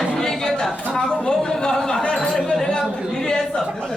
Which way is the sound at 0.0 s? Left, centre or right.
Centre.